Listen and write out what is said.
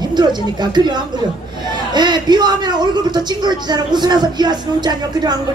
힘들어지니까. 그래요, 안 그래요? 예, 미워하면 얼굴부터 찡그러지잖아. 웃으면서 미워할 수는 없잖아요. 그래요, 안 그래요?